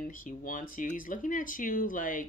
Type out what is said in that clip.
He wants you. He's looking at you like